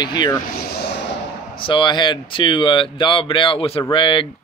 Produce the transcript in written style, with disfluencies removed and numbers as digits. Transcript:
Here. So I had to daub it out with a rag.